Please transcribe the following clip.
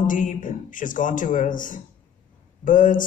Deep, she's gone to earth. Birds.